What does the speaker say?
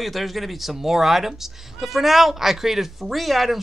There's going to be some more items, but for now, I created free items.